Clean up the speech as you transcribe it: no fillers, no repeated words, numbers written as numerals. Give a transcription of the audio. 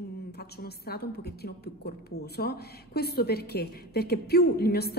Faccio uno strato un pochettino più corposo. Questo perché? Perché più il mio strato